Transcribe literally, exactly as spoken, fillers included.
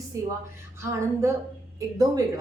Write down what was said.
सेवा हा आनंद एकदम वेगळा.